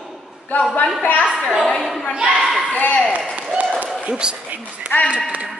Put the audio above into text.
Go, run faster. I know you can run faster. Good. Oops.